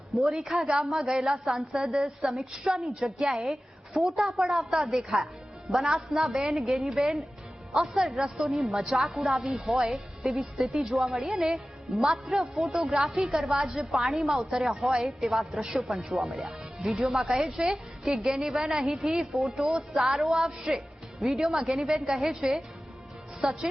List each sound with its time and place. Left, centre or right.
0.2 s a woman's voice: centre
10.2 s a woman's voice: centre
11.5 s speech: centre
12.5 s a woman's voice: centre
12.8 s a woman's voice: centre
16.2 s a woman's voice: centre
16.5 s music: centre
17.1 s a woman's voice: centre
19.6 s a woman's voice: centre
20.0 s a woman's voice: centre